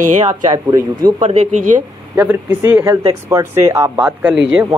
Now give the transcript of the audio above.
है। आप चाहे पूरे यूट्यूब पर देख लीजिए या फिर किसी हेल्थ एक्सपर्ट से आप बात कर लीजिए।